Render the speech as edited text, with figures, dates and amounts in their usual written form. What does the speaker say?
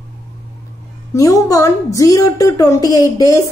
Newborn 0 to 28 days.